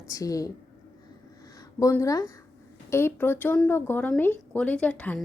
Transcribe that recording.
বন্ধুরা, এই প্রচণ্ড গরমে কলিজা ঠান্ডা।